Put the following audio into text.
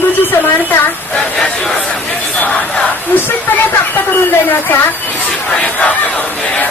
समानता निश्चितपणे प्राप्त करून देण्याचा.